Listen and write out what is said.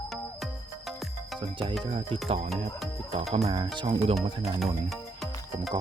สนใจก็ติดต่อนะครับ ติดต่อเข้ามาช่องอุดมวัฒนานนท์ ผมก็